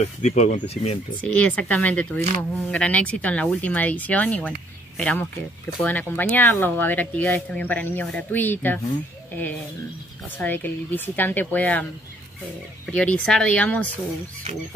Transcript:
Este tipo de acontecimientos. Sí, exactamente, tuvimos un gran éxito en la última edición y bueno, esperamos que puedan acompañarlos. Va a haber actividades también para niños gratuitas, cosa de que el visitante pueda priorizar, digamos, su